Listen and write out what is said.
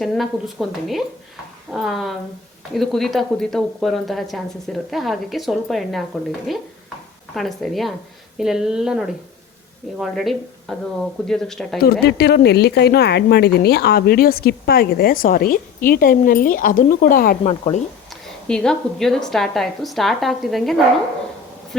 ಚೆನ್ನಾಗಿ ಕುದಿಸ್ಕೊತೀನಿ. ಇದು ಕುದೀತಾ ಕುದೀತಾ ಉಕ್ಕು ಬರುವಂತಹ ಚಾನ್ಸಸ್ ಇರುತ್ತೆ. ಹಾಗಾಗಿ ಸ್ವಲ್ಪ ಎಣ್ಣೆ ಹಾಕ್ಕೊಂಡಿದ್ದೀನಿ. ಕಾಣಿಸ್ತಾ ಇದೆಯಾ? ಇಲ್ಲೆಲ್ಲ ನೋಡಿ, ಈಗ ಆಲ್ರೆಡಿ ಅದು ಕುದಿಯೋದಕ್ಕೆ ಸ್ಟಾರ್ಟ್ ಆಗಿದೆ. ತುರಿದಿಟ್ಟಿರೋ ನೆಲ್ಲಿಕಾಯಿನೂ ಆ್ಯಡ್ ಮಾಡಿದ್ದೀನಿ. ಆ ವಿಡಿಯೋ ಸ್ಕಿಪ್ ಆಗಿದೆ, ಸಾರಿ. ಈ ಟೈಮ್ನಲ್ಲಿ ಅದನ್ನು ಕೂಡ ಆ್ಯಡ್ ಮಾಡ್ಕೊಳ್ಳಿ. ಈಗ ಕುದಿಯೋದಕ್ಕೆ ಸ್ಟಾರ್ಟ್ ಆಯಿತು. ಸ್ಟಾರ್ಟ್ ಆಗ್ತಿದ್ದಂಗೆ ನಾನು.